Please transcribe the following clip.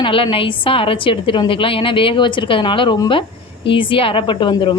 நல்லா நைஸாக அரைச்சி எடுத்துகிட்டு வந்துக்கலாம். ஏன்னா வேக வச்சுருக்கிறதுனால ரொம்ப ஈஸியாக அரைப்பட்டு வந்துடும்.